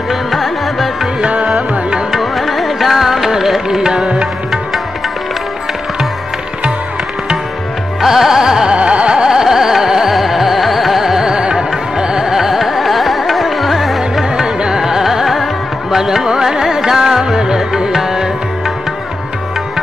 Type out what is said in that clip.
मन बसिया मन मोहन श्याम रसिया। मन मोहन श्याम रसिया।